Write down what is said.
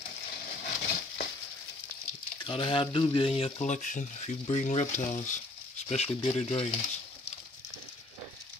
Gotta have dubia in your collection if you're breeding reptiles, especially bearded dragons.